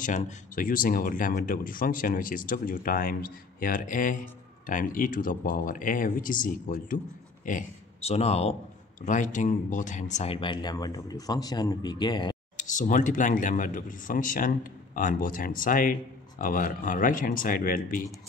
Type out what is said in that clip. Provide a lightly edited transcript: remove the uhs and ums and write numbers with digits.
So using our Lambert W function, which is W times here A times e to the power A, which is equal to A. So now writing both hand side by Lambert W function, we get, so multiplying Lambert W function on both hand side, our right hand side will be